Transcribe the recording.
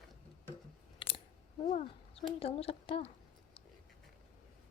우와, 손이 너무 작다.